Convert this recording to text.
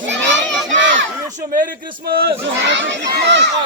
Wish you Merry Christmas.